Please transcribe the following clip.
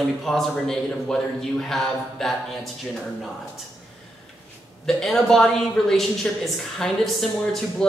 To be positive or negative whether you have that antigen or not. The antibody relationship is kind of similar to blood.